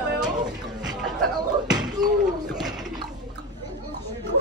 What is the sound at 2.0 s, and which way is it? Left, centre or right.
Speech, centre.